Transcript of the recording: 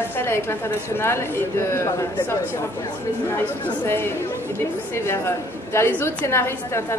Avec l'international et de sortir un peu aussi les scénaristes français et de les pousser vers les autres scénaristes internationaux.